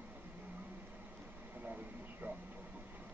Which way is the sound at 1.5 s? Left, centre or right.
Right.